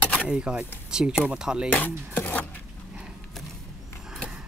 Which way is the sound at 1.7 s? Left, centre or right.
Left.